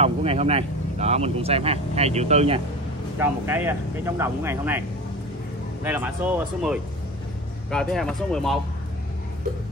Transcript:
Đồng của ngày hôm nay. Đó, mình cùng xem ha, 2,4 triệu nha, cho một cái trống đồng của ngày hôm nay. Đây là mã số 10. Rồi tiếp theo mã số 11.